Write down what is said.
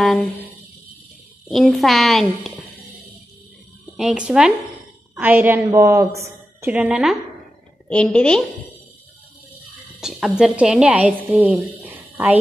Infant. Next one iron box. చూడండి అన్న, ఏంటిది అబ్జర్వ్ చేయండి, ఐస్ క్రీమ్.